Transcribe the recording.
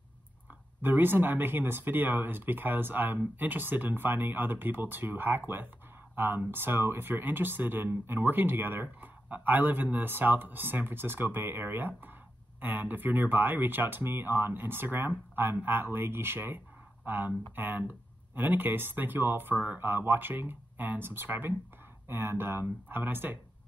The reason I'm making this video is because I'm interested in finding other people to hack with. So if you're interested in working together, I live in the South San Francisco Bay Area. And if you're nearby, reach out to me on Instagram. I'm at Guichet. And in any case, thank you all for watching and subscribing, and have a nice day.